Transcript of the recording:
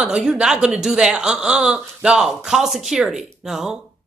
No, you're not going to do that. No, call security. No.